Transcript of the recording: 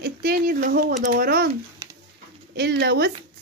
التاني اللي هو دوران الوسط.